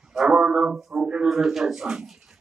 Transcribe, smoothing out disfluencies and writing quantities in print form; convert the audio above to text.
Award of Konkani Literature.